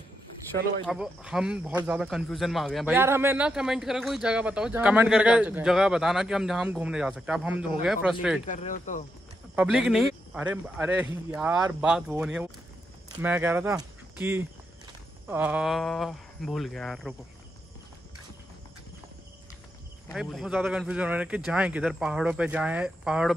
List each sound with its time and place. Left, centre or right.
0.5 s speech: centre
8.5 s speech: left
9.6 s speech: centre
20.1 s speech: centre